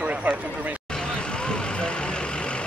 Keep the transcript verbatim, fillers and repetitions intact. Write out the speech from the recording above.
Park information.